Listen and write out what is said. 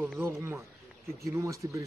Δόγμα και κινούμαστε.